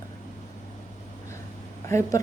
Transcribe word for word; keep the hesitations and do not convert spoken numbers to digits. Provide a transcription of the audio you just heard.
Hyper.